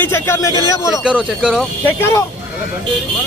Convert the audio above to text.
Check करने के लिए बोलो। चेक करो, चेक करो, चेक करो।